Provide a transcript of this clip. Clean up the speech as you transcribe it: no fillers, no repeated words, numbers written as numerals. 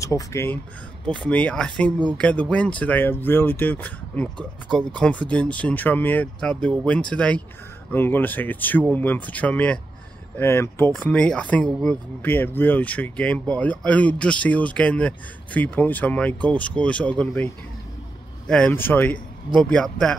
Tough game, but for me, I think we'll get the win today. I really do. I've got the confidence in Tranmere that they will win today. I'm going to say a 2-1 win for Tranmere. But for me, I think it will be a really tricky game. But I just see us getting the 3 points on my goal scorers are going to be, Robbie Apter.